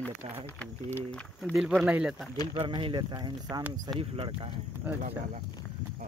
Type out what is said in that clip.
लेता है क्योंकि दिल पर नहीं लेता। दिल पर नहीं लेता है, इंसान शरीफ लड़का है। अच्छा। वाला।